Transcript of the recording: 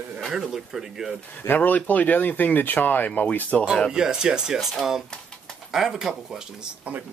I heard it looked pretty good. Now, Roly Poly, do you have anything to chime while we still have? Oh, yes. I have a couple questions. I'll make them.